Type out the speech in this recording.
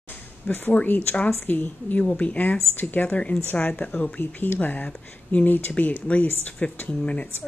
Before each OSCE, you will be asked to gather inside the OPP lab. You need to be at least 15 minutes